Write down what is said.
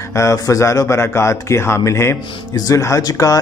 फ़ज़ाइल व बरक़ात के हामिल हैं। ज़ुल्हज का।